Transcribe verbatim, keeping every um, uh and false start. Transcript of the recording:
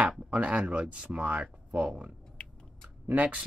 App on Android smartphone. Next.